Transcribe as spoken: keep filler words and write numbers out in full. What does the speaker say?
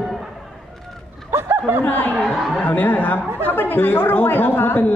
ใคร แถวเนี้ยครับ เขาเป็นยังไงเขารวยเหรอคะ เขาเป็น